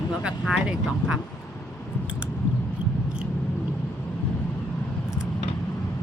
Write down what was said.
หัวกับท้ายเลยอีกสองคำ